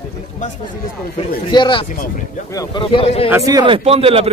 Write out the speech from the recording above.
Más fácil es por el ferroviario. Cierra. Así responde la